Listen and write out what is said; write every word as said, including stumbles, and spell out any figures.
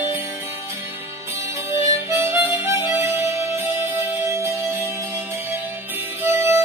(no speech)